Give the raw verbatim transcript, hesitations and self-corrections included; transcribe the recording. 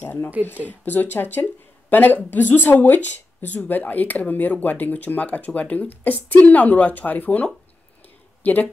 ያልነው። ግድ ነው። ብዙዎቻችን በነገ- ብዙ ሰዎች፣ ብዙ በጣም የቅርብ የሩቅ ጓደኞች፣ የማውቃቸው ጓደኞች still now ኑሯቸው አሪፍ ሆኖ።